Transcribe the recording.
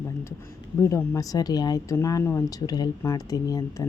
ಬಂತು. ಬಿಡು ಅಮ್ಮ, ಸರಿ ಆಯಿತು, ನಾನು ಒಂಚೂರು ಹೆಲ್ಪ್ ಮಾಡ್ತೀನಿ ಅಂತ.